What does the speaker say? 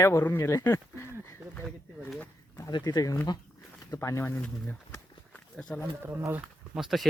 भरून गेले. आता तिथे घेऊन मग पाणी वाणी घेऊन येऊ. तर चला मित्रांनो, मस्त.